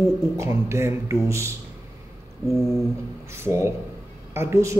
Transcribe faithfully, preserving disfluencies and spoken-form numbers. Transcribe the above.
Who condemn those who fall are those who